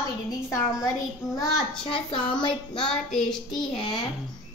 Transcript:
इडली सांभर इतना अच्छा है, सांभर इतना टेस्टी है।